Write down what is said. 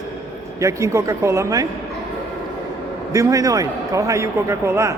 อยากกินโคคาโคลาไหม ดื่มให้หน่อย เขาให้อยู่โคคาโคลา.